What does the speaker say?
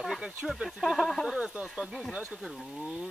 Как чоппер теперь, только второй осталось погнуть, знаешь, как.